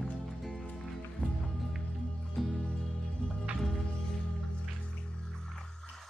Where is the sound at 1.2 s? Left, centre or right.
Left.